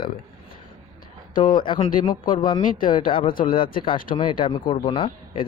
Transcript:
যাবে। তো এখন রিমুভ করব আমি। তো এটা আবার চলে যাচ্ছে কাস্টমে, এটা আমি করব না।